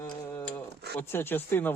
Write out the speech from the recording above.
Оця частина.